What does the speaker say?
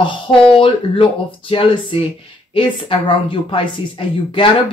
A whole lot of jealousy is around you, Pisces, and you gotta